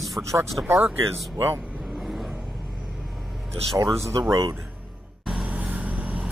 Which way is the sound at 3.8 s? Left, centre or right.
Right.